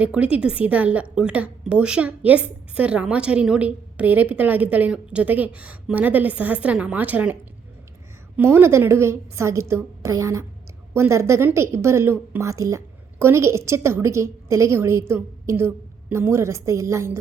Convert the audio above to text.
ಕುಳಿತಿದ್ದು ಸೀದಾ ಅಲ್ಲ, ಉಲ್ಟಾ. ಬಹುಶಃ ಎಸ್. ಸರ್ ರಾಮಾಚಾರಿ ನೋಡಿ ಪ್ರೇರೇಪಿತಳಾಗಿದ್ದಳೇನೋ. ಜೊತೆಗೆ ಮನದಲ್ಲೇ ಸಹಸ್ರ ನಾಮಾಚರಣೆ. ಮೌನದ ನಡುವೆ ಸಾಗಿತ್ತು ಪ್ರಯಾಣ. ಒಂದರ್ಧ ಗಂಟೆ ಇಬ್ಬರಲ್ಲೂ ಮಾತಿಲ್ಲ. ಕೊನೆಗೆ ಎಚ್ಚೆತ್ತ ಹುಡುಗಿ ತಲೆಗೆ ಹೊಳೆಯಿತು, ಇಂದು ನಮ್ಮೂರ ರಸ್ತೆಯಲ್ಲ ಎಂದು.